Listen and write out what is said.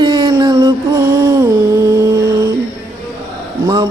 నలుపు. మా.